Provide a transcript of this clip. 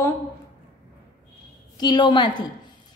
કિલોમાંથી.